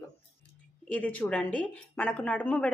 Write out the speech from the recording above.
ఇది చూడండి, మనకు నడుము.